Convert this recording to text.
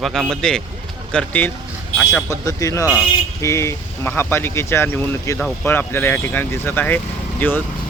प्रभागामध्ये करतील. अशा पद्धतीनं ही महापालिकेच्या निवडणुकी धावपळ आपल्याला या ठिकाणी दिसत आहे. दिवस.